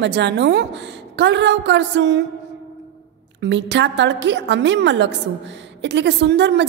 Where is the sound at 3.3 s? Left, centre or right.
Right.